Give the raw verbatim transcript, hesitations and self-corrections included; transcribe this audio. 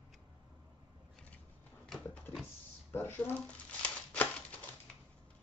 Patrice Bergeron.